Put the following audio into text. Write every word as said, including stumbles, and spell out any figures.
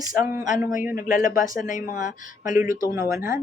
Ang ano ngayon, naglalabasan na yung mga malulutong na one hundred.